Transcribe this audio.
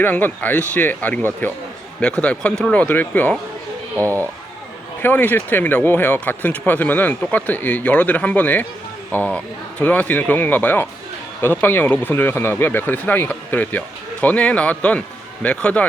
이란 건 RC의 R인 것 같아요. 메카드 R 컨트롤러가 들어있고요. Pairing 시스템이라고 해요. 같은 주파수면은 똑같은 여러 대를 한 번에 조정할 수 있는 그런 건가 봐요. 여섯 방향으로 무선 조정 가능하고요. 메카드 세단이 들어있대요. 전에 나왔던 메카드.